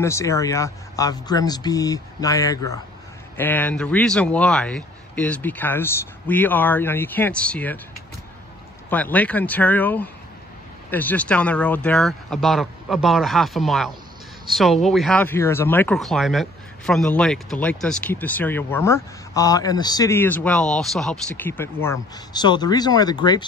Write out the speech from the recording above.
This area of Grimsby, Niagara. And the reason why is because we are, you know, you can't see it, but Lake Ontario is just down the road there, about a half a mile. So what we have here is a microclimate from the lake. The lake does keep this area warmer, and the city as well also helps to keep it warm. So the reason why the grapes